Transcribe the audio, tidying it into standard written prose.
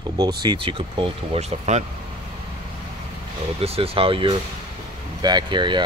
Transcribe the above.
So both seats you could pull towards the front. So this is how your back area.